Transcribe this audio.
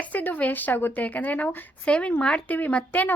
ಇದು ವೇಸ್ಟ್ ಆಗುತ್ತೆ. ಯಾಕಂದರೆ ನಾವು ಸೇವಿಂಗ್ ಮಾಡ್ತೀವಿ, ಮತ್ತೆ ನಾವು.